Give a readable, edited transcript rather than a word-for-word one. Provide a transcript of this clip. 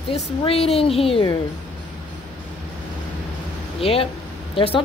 This reading here. Yep. There's something.